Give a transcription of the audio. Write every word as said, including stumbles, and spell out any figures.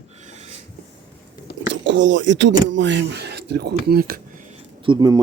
То коло. І тут ми маємо трикутник. Тут ми маємо.